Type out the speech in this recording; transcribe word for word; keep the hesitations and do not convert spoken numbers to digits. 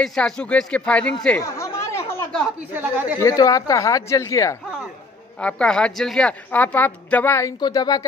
इस आंसू गैस के फायरिंग से? हमारे यहाँ लगा, पीछे लगा। ये तो आपका हाथ जल गया। हाँ। आपका हाथ जल गया। आप आप दवा इनको दवा।